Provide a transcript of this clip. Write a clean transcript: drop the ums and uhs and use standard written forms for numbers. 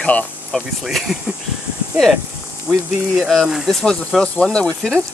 Car, obviously. Yeah, with the this was the first one that we fitted.